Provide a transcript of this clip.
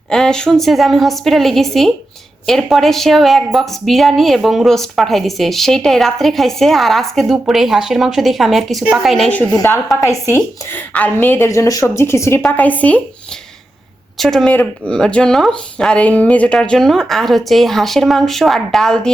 শুনছে যে আমি হসপিটালে গেছি, এরপরে সেও এক বক্স বিরিয়ানি এবং রোস্ট পাঠাই দিছে, সেইটাই রাত্রে খাইছে। আর আজকে দুপুরে এই হাঁসের মাংস দেখে আমি আর কিছু পাকাই নাই, শুধু ডাল পাকাইছি আর মেয়েদের জন্য সবজি খিচুড়ি পাকাইছি, ছোট মেয়ের জন্য আর এই মেজোটার জন্য, আর হচ্ছে এই হাঁসের মাংস আর ডাল দিয়ে।